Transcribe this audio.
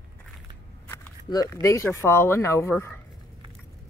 Look, these are falling over.